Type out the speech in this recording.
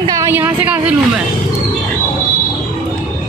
यहाँ से कहाँ से लूँ मैं?